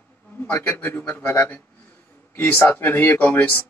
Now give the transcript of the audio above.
Market में rumour फैला रहे हैं कि साथ में नहीं है कांग्रेस।